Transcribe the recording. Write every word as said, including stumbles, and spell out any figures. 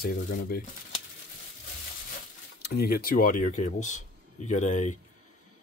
Say they're gonna be. And you get two audio cables. You get a